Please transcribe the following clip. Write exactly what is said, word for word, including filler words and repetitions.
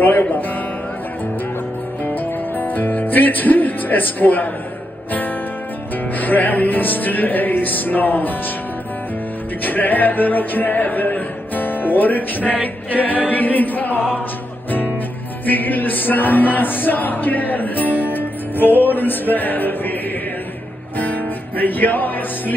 Bra jobbat. Det hut S K R. Skäms du ej snart? Du kräver och kräver och du knäcker din part. Vill samma saker, vårdens väl och ve. Men jag är